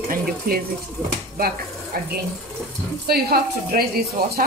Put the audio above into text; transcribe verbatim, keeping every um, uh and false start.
And you place it back again. So you have to dry this water.